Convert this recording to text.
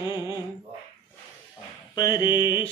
परेशान।